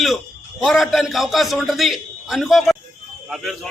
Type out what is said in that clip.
పోరాటానికి అవకాశం ఉంటుంది అనుకోకుండా. నా పేరు.